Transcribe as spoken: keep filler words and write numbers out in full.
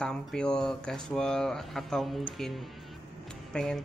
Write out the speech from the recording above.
Tampil casual atau mungkin pengen.